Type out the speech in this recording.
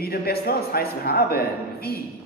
Wieder Best Das heißt, wir haben wie.